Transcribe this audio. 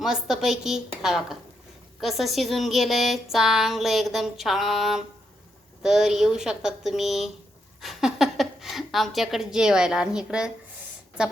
मस्तपैकी. हा का कसं शिजून गेलंय चांगलं एकदम छान. तर येऊ शकतात तुम्ही आमच्याकडे जेवायला. आणि इकडं.